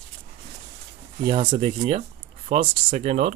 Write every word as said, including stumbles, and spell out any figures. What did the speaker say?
यहाँ से देखेंगे आप फर्स्ट, सेकंड और।